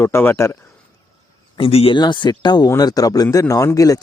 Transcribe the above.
rotavator இது எல்லாம் செட்டாக ஓனர் தரப்புலேருந்து 4